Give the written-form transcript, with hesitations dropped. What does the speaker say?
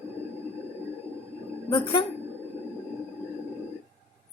Bakın.